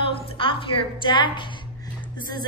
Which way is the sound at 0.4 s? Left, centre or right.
Centre.